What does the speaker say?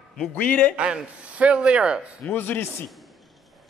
Mugwire and fill the earth. Mwuzure isi.